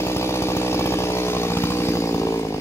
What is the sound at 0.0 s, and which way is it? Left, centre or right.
Chainsaw, left.